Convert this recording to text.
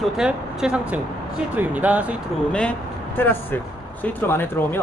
호텔 최상층 스위트룸입니다. 스위트룸의 테라스, 스위트룸 안에 들어오면.